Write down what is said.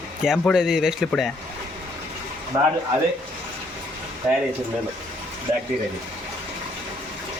ఏం పొడి అది? వేస్ట్లు ఇప్పుడే. అదే తయారు చేసింది నేను బ్యాక్టీరియాని.